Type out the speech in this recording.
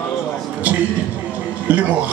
Ci li mu wax.